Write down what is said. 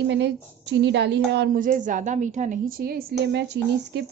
मैंने चीनी डाली है और मुझे ज़्यादा मीठा नहीं चाहिए, इसलिए मैं चीनी स्किप।